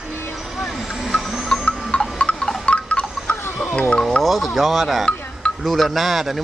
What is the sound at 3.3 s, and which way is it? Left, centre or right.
Music, left.